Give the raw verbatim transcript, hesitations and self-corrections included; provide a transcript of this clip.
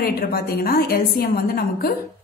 பார்த்தீங்கன்னா எல்சிஎம் வந்து நமக்கு.